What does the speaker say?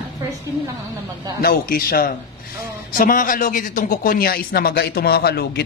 First skin lang ang namaga. Na okay siya. Oh. So mga kalugit, itong kuko niya is namaga ito mga kalugit.